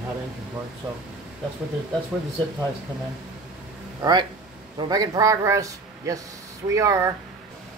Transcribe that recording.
Hot engine part. So that's where the zip ties come in. All right, so we're making progress. Yes, we are.